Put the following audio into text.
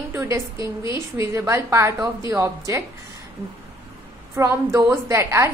To distinguish visible part of the object from those that are